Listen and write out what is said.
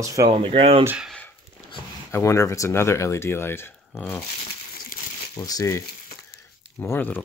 Fell on the ground. I wonder if it's another LED light. Oh, we'll see. More little